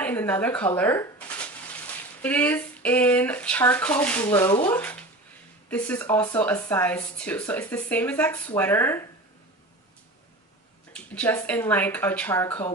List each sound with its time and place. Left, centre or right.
0.0 s speech: centre
10.9 s speech: centre